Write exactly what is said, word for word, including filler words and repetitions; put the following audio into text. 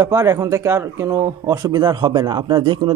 ব্যাপার, এখন থেকে আর কোনো অসুবিধার হবে না। আপনার যে কোনো।